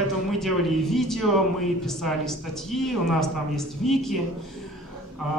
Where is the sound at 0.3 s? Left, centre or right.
Centre.